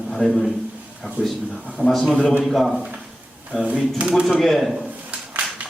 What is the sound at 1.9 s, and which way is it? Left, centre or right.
Speech, centre.